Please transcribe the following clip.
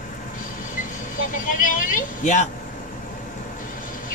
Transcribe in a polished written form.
Guacamole only? Yeah.